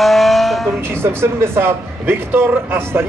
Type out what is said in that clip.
Startovním číslem 70 Viktor a Stanislav.